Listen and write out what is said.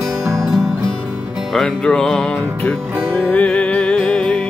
I'm drunk today.